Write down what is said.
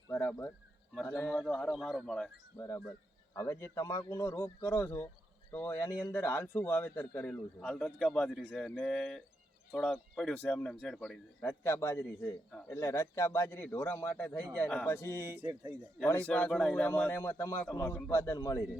બરાબર. મરચામાં તો હારામાં હારો મળે. બરાબર. હવે જે તમાકુનો રોપ કરો છો તો એની અંદર હાલ શું વાવેતર કરેલું છે? હાલ રજકા બાજરી છે ને થોડાક પડ્યું છે, એમને એમ શેડ પડી છે. રચકા બાજરી છે. હા. એટલે રચકા બાજરી ઢોરા માટે થઈ જાય ને પછી શેડ થઈ જાય. વળી શેડ બનાવીને પાછું એમાં ને એમાં તમાકુનું તમાકુનું ઉત્પાદન મળી રહે.